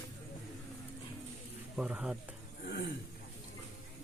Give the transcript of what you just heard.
Farhad.